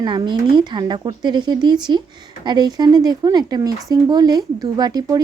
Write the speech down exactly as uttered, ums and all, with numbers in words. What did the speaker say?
নামিয়ে নিয়ে ঠান্ডা করতে রেখে দিয়েছি। আর এইখানে দেখুন, একটা মিক্সিং বলে দু বাটি পরিমাণ।